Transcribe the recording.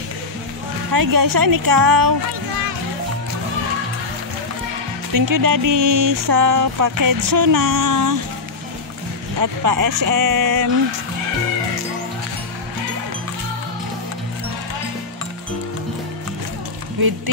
Hi guys, saan ikaw? Hi guys. Thank you Daddy sa pa-Kedso na at pa-SM. With